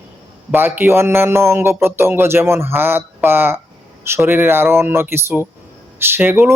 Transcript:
বাকি অন্যান্য অঙ্গ প্রত্যঙ্গ যেমন হাত, পা, শরীরের আরও অন্য কিছু, সেগুলো।